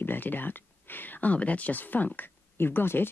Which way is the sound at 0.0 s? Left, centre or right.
Left.